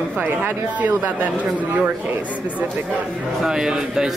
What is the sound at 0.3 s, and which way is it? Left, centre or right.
Speech, right.